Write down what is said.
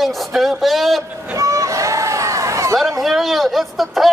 Stupid! Let them hear you. It's the